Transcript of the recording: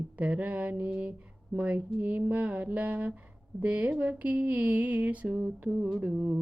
ఇతరాని మహిమల దేవకీసుతుడు.